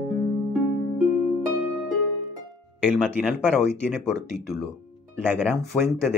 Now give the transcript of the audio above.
El matinal para hoy tiene por título La gran fuente de